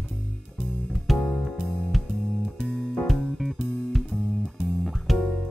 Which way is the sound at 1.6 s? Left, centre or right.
Centre.